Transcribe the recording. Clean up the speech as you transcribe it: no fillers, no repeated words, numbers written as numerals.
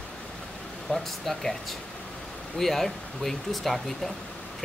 What's the catch? We are going to start with a